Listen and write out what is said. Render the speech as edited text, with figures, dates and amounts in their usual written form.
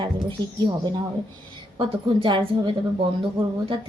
বসিয়ে কী হবে না হবে, কতক্ষণ চার্জ হবে, তারপর বন্ধ করবো, তার।